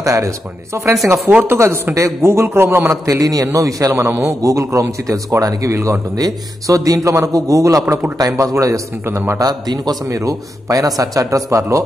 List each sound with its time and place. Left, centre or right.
0.0 s a man's voice: right
2.9 s speech: right
6.1 s speech: right
9.0 s a man's voice: right
9.4 s a man's voice: right
10.0 s speech: right